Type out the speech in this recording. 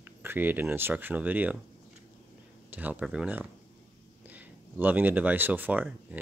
Create an instructional video to help everyone out. Loving the device so far.